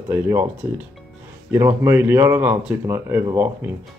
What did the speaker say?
I realtid. Genom att möjliggöra den här typen av övervakning.